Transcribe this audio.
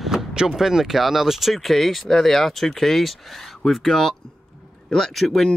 Jump in the car. Now there's two keys. There they are, two keys. We've got electric window.